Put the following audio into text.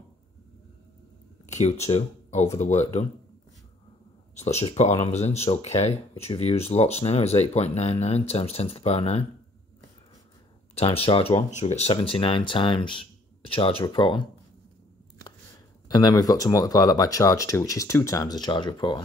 Q2 over the work done. So let's just put our numbers in. So K, which we've used lots now, is 8.99 times 10 to the power 9 times charge 1. So we've got 79 times the charge of a proton. And then we've got to multiply that by charge 2, which is 2 times the charge of a proton.